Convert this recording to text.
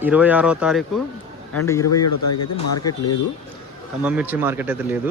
26వ తారీఖు అండ్ 27వ తారీఖు అయితే మార్కెట్ లేదు, ఖమ్మం మిర్చి మార్కెట్ అయితే లేదు.